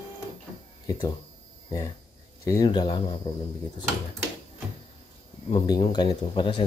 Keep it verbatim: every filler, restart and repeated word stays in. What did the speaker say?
Gitu ya. Jadi ini udah lama problem begitu sebenarnya. Membingungkan itu. Padahal saya